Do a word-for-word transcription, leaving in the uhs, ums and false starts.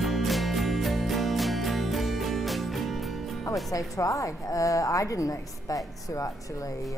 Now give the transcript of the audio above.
I would say try. Uh, I didn't expect to actually.